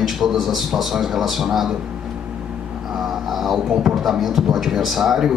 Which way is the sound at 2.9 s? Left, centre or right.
Centre.